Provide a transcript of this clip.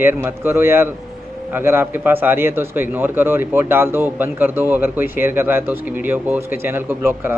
Share मत करो यार। अगर आपके पास आ रही है तो उसको इग्नोर करो, रिपोर्ट डाल दो, बंद कर दो। अगर कोई शेयर कर रहा है तो उसकी वीडियो को, उसके चैनल को ब्लॉक करा।